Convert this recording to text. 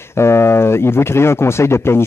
Il veut créer un conseil de planification.